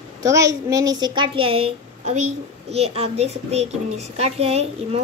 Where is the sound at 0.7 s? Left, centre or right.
Centre.